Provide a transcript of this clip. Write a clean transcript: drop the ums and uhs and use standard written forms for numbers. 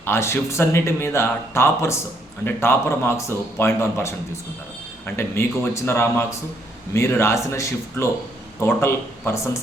ఆ షిఫ్ట్స్ అన్నిటి మీద టాపర్స్ అంటే టాపర్ మార్క్స్ 0.1% తీసుకుంటారు. అంటే మీకు వచ్చిన రా మార్క్స్, మీరు రాసిన షిఫ్ట్లో టోటల్ పర్సన్స్.